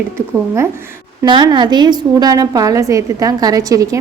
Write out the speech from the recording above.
எடுத்துக்கோங்க. நான் அதே சூடான பாலை சேர்த்து தான் கரைச்சிருக்கேன்.